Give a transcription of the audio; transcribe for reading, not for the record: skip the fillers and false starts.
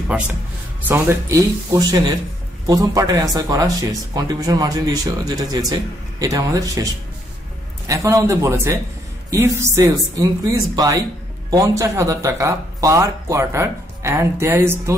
Percent. So আমাদের এই কোশ্চেনের প্রথম পার্টের অ্যান্সার করা শেষ। Contribution margin ratio যেটা চেয়েছে, এটা আমাদের শেষ। এখন আমাদের বলেছে, if sales increase by 50,000 টাকা per quarter and there is no